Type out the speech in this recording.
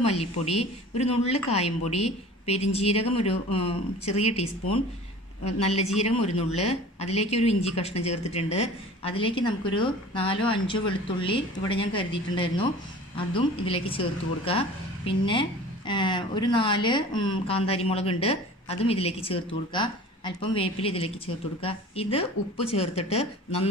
മല്ലിപ്പൊടി, ഒരു നുള്ള് കായംപൊടി, പെരിഞ്ജീരകം ഒരു ചെറിയ ടീസ്പൂൺ, നല്ല ജീരകം ഒരു നുള്ള്, അതിലേക്ക് ഒരു ഇഞ്ചി കഷ്ണം ചേർത്തിട്ടുണ്ട്. അതിലേക്ക് നമുക്കൊരു 4-5 വെളുത്തുള്ളി ഇവിടെ ഞാൻ കരുതിയിട്ടുണ്ടായിരുന്നു, അതും ഇതിലേക്ക് ചേർത്ത് കൊടുക്കുക. പിന്നെ ഒരു 4 കാന്താരി മുളകുണ്ട്, അതും ഇതിലേക്ക് ചേർത്ത് കൊടുക്കുക. അല്പം വേപ്പില ഇതിലേക്ക് ചേർത്ത് കൊടുക്കുക. ഇത് ഉപ്പ് ചേർത്തിട്ട് നന്നായി.